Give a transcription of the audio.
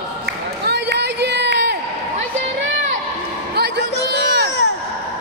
Haydi haydi. Haydi Eren. Haydi Onur.